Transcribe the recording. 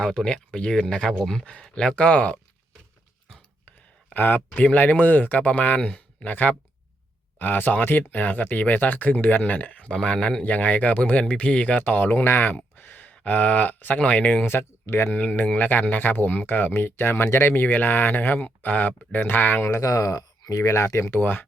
เอาตัวเนี้ยไปยื่นนะครับผมแล้วก็ พิมพ์ลายนิ้วมือก็ประมาณนะครับ2 อาทิตย์ก็ตีไปสักครึ่งเดือนนะเนี่ยประมาณนั้นยังไงก็เพื่อนๆพี่ๆก็ต่อล่วงหน้า สักหน่อยหนึ่งสักเดือนหนึ่งแล้วกันนะครับผมก็มันจะได้มีเวลานะครับเดินทางแล้วก็มีเวลาเตรียมตัว